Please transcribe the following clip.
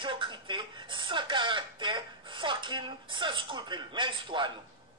Medyokrite, san karaktè, fucking san scrupule. Men istwa nou.